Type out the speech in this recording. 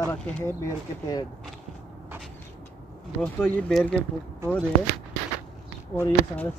रखे हैं बेर के पेड़। दोस्तों ये बेर के पौधे और ये सारे।